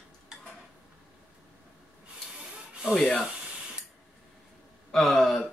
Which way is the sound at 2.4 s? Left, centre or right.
Centre.